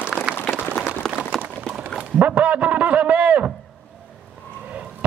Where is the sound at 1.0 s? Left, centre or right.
Centre.